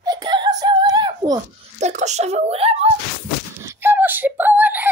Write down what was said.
Mais que j'en sais où elle est, moi? T'as cru que je savais où elle est, moi? Et moi, je sais pas où elle est.